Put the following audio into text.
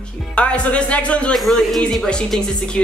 All right, so this next one's like really easy, but she thinks it's the cutest.